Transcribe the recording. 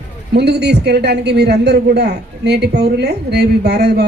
ముందుకు తీసుకెళ్ళడానికి మీరందరూ కూడా నేటి పౌరులే రేపు భారత.